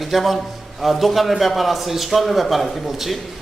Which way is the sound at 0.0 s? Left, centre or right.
Centre.